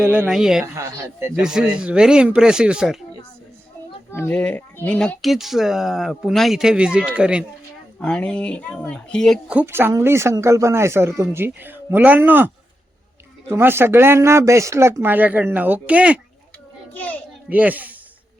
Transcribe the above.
नाही आहे. This is very impressive, sir. म्हणजे मी नक्कीच पुन्हा इथे व्हिजिट करेन आणि ही एक खूप चांगली संकल्पना आहे सर तुमची. मुलांनो, तुम्हा सगळ्यांना बेस्ट लक माझ्याकडनं. Okay, yes.